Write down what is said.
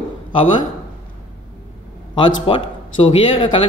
our hotspot. So here connect.